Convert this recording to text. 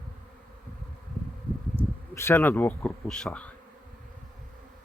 Все на двох корпусах.